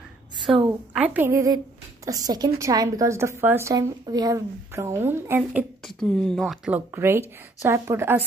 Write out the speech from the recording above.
So I painted it the second time because the first time we have brown and it did not look great. So I put a